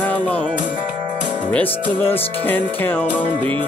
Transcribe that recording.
How long the rest of us can count on being.